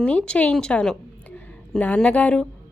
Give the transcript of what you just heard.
చేయించాను. నాన్నగారు.